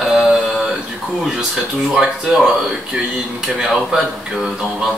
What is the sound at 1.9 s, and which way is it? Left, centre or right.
Speech, centre.